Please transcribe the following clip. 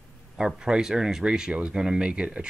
Our price earnings ratio is going to make it